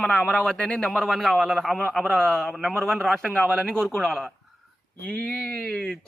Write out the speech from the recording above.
మన అమరావతి అని నెంబర్ 1 కావాలి, నెంబర్ 1 రాష్ట్రం కావాలని కోరుకోవాలి. ఈ.